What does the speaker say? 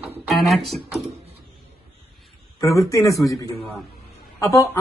An action, പ്രവൃത്തിനെ സൂചിപ്പിക്കുന്നതാണ്. അപ്പോ.